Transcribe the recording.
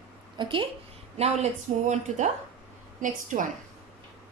Okay, now let's move on to the next one.